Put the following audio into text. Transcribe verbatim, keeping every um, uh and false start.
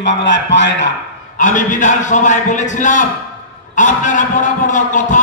বাংলায় পায় না। আমি বিধানসভায় বলেছিলাম, আপনারা বড় বড় কথা।